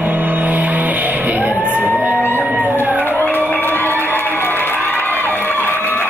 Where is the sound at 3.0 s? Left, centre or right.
Left.